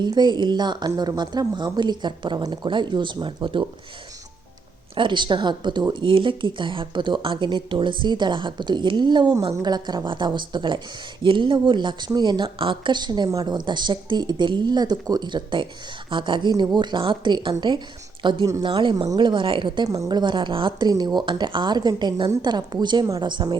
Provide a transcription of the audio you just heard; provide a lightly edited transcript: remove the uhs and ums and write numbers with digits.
ಇಲ್ಲವೇ ಇಲ್ಲ ಅನ್ನೋರು ಮಾತ್ರ ಮಾಮೂಲಿ ಕರ್ಪೂರವನ್ನು ಕೂಡ ಯೂಸ್ ಮಾಡ್ಬೋದು. ಅರಿಶಿನ ಹಾಕ್ಬೋದು, ಏಲಕ್ಕಿ ಕಾಯಿ ಹಾಕ್ಬೋದು, ಹಾಗೆಯೇ ತುಳಸಿ ದಳ ಹಾಕ್ಬೋದು. ಎಲ್ಲವೂ ಮಂಗಳಕರವಾದ ವಸ್ತುಗಳೇ. ಎಲ್ಲವೂ ಲಕ್ಷ್ಮಿಯನ್ನು ಆಕರ್ಷಣೆ ಮಾಡುವಂಥ ಶಕ್ತಿ ಇದೆಲ್ಲದಕ್ಕೂ ಇರುತ್ತೆ. ಹಾಗಾಗಿ ನೀವು ರಾತ್ರಿ ಅಂದರೆ ಅದು ನಾಳೆ ಮಂಗಳವಾರ ಇರುತ್ತೆ, ಮಂಗಳವಾರ ರಾತ್ರಿ ನೀವು ಅಂದರೆ 6 ಗಂಟೆ ನಂತರ ಪೂಜೆ ಮಾಡೋ ಸಮಯ.